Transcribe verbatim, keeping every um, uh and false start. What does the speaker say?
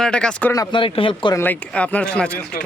একটা কাজ করেন, আপনারা একটু হেল্প করেন, লাইক আপনার।